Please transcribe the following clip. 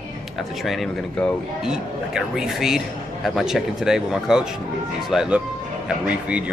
After training, we're gonna go eat. I got a refeed. Had my check-in today with my coach. He's like, look, have a refeed.